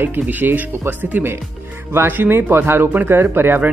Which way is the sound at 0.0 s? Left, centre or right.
Right.